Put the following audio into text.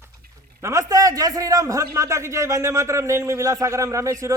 నమస్తే, జై శ్రీరామ్, భరత్ మాతాకి జై, వందే మాతరం. నేను మీ విలాసాగరం రమేష్.